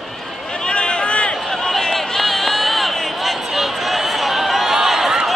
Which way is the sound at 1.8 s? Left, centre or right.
Centre.